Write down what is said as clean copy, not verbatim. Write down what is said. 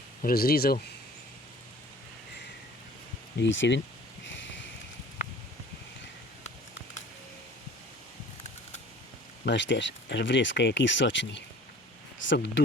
Розрізав. Дивіться, він. Бачите, аж бризкає, який сочний. Сок.